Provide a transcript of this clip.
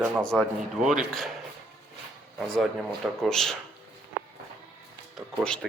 Це на задній дворик. На задньому також.